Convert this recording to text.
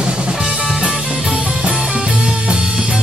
(no speech)